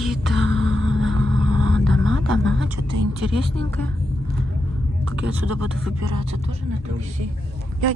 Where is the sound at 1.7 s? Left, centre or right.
Centre.